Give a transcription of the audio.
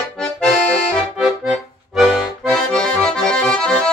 (no speech)